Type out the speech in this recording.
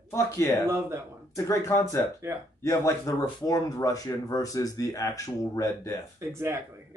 Fuck yeah. I love that one. It's a great concept. Yeah. You have like the reformed Russian versus the actual Red Death. Exactly.